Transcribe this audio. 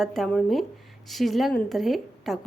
त्यामुळे मी शिजल्यानंतर हे टाकून.